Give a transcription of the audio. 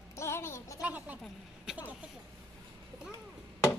Play है नहीं है, प्ले है, प्ले है। कितना?